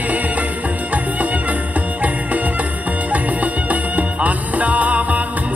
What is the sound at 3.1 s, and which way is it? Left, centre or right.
Music, right.